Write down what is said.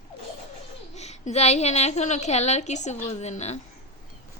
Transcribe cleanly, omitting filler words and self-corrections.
জাইহান এখনো খেলার কিছু বোঝে না।